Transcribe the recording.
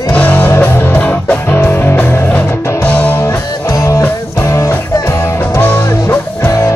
Elképzelsz minden dal, sok szép.